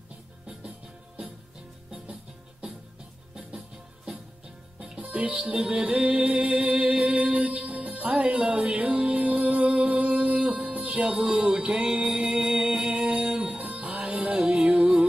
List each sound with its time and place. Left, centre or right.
3.5 s music: centre
5.2 s music: right
7.3 s music: right
8.1 s music: right
11.9 s music: centre
12.4 s music: right
14.6 s music: centre